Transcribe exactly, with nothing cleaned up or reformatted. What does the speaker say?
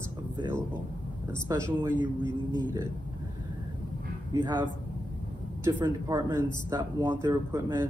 Available, especially when you really need it. You have different departments that want their equipment.